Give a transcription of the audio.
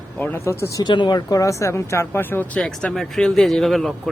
ওড়নাতে হচ্ছে ছিটানো ওয়ার্ক করা আছে এবং চারপাশে হচ্ছে এক্সট্রা ম্যাটেরিয়াল দিয়ে যেভাবে লক করে।